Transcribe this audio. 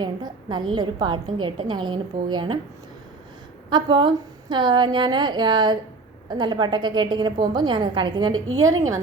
നല്ലൊരു പാട്ടും കേട്ട് ഞങ്ങളിങ്ങനെ പോവുകയാണ്. അപ്പോൾ ഞാൻ നല്ല പാട്ടൊക്കെ കേട്ടിങ്ങനെ പോകുമ്പോൾ ഞാൻ കാണിക്കുന്നുണ്ട് ഇയറിങ്.